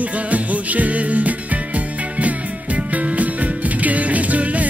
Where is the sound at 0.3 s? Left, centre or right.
Right.